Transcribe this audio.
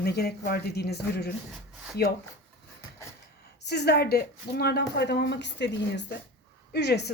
Ne gerek var dediğiniz bir ürün yok. Sizler de bunlardan faydalanmak istediğinizde ücretsiz.